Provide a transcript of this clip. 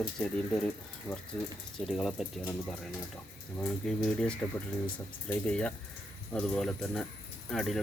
ഒരു ചെടീന്റെ ഒരു കുറച്ച് ചെടികളെ പറ്റിയാണെന്ന് പറയുന്നത് കേട്ടോ. അപ്പോൾ നിങ്ങൾക്ക് ഈ വീഡിയോ ഇഷ്ടപ്പെട്ടിട്ടുണ്ടെങ്കിൽ സബ്സ്ക്രൈബ് ചെയ്യുക. അതുപോലെ തന്നെ അടിയിലുള്ള.